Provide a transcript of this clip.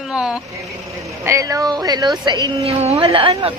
Mo. Hello, hello sa inyo. Hala, ano?